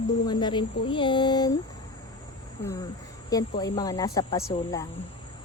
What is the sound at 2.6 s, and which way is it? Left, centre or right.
Speech, centre.